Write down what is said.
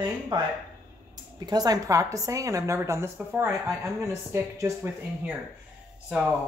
Thing, but because I'm practicing and I've never done this before, I am going to stick just within here. So.